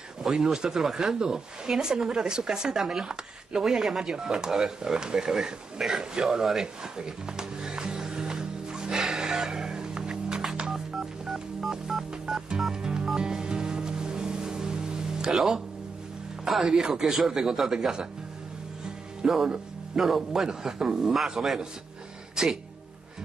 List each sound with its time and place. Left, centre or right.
0.2 s speech: centre
6.6 s music: centre
8.9 s music: centre
11.2 s telephone dialing: centre
12.5 s music: centre
16.4 s speech: centre
19.2 s a man's voice: centre
20.4 s speech: centre